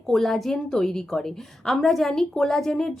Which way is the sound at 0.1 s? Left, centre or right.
Centre.